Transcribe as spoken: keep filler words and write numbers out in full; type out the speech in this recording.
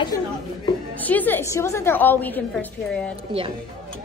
I can. She's she wasn't there all week in first period. Yeah.